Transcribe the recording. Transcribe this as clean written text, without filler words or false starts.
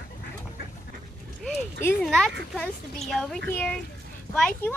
He's not supposed to be over here. Why is he